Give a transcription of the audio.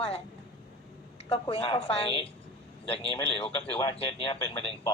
แหละ ก็คุยให้เขาฟัง อย่างนี้ไม่เหลวก็คือว่าเคสเนี้ยเป็นมะเร็งปอด